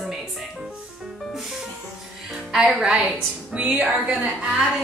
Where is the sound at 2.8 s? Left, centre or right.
Centre.